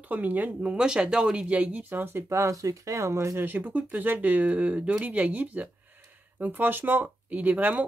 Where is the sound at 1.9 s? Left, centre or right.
Right.